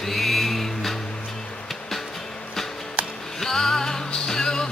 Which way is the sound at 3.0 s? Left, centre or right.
Right.